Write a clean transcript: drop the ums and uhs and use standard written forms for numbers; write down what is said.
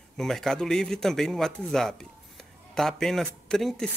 No Mercado Livre e também no WhatsApp. Tá apenas R$